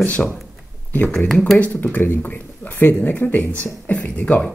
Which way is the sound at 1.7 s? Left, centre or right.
Left.